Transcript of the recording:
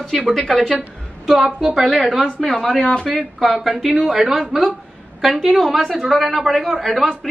चाहिए boutique collection, तो आपको पहले एडवांस में हमारे यहाँ पे कंटिन्यू एडवांस, मतलब कंटिन्यू हमारे साथ जुड़ा रहना पड़ेगा और एडवांस प्री।